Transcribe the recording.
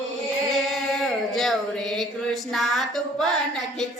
जेव रे कृष्णा तू पण.